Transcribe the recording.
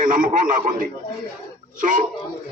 నమ్మకం నాకుంది. సో.